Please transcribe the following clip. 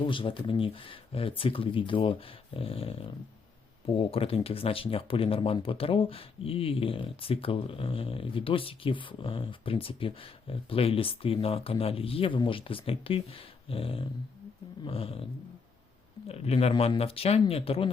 Продовжувати мені цикли відео по коротеньких значеннях по Ленорман по Таро і цикл відосиків. В принципі, плейлісти на каналі є, ви можете знайти Ленорман навчання, Таро.